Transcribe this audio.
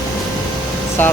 Sir.